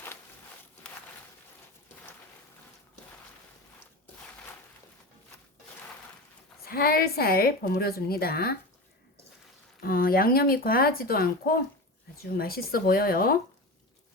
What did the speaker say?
살살 버무려 줍니다. 양념이 과하지도 않고 아주 맛있어 보여요.